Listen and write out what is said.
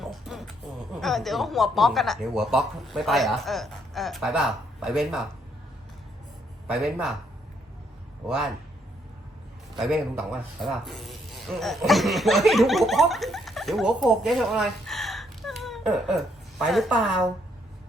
เออเดี๋ยวหัวป๊อกกันอะ เดี๋ยวหัวป๊อกไม่ไปเหรอ เออเออ ไปเปล่า ไปเว้นเปล่า ไปเว้นเปล่าอ้วนไปเว้นกับลุงต๋องป่ะไปเปล่าเฮ้ยเดี๋ยวหัวป๊อกเดี๋ยวหัวโขกเจ๊เถอะอะไรเออเออไปหรือเปล่า